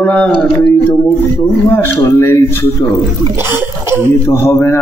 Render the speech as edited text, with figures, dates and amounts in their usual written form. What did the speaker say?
না, তুই তো মুক্ত আসলেই ছোট, তুই তো হবে না।